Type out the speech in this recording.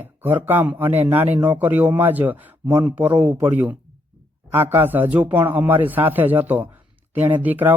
ઘરકામ અને નાની નોકરીઓમાં જ મન પરોવવું પડ્યું. આકાશ હજુ પણ અમારી સાથે જ હતો. તેણે દીકરાઓ.